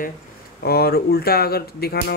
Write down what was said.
और उल्टा अगर दिखाना।